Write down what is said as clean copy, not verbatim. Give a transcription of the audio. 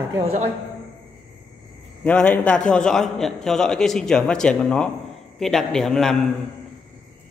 Theo dõi. Các bạn thấy chúng ta theo dõi cái sinh trưởng phát triển của nó, cái đặc điểm làm.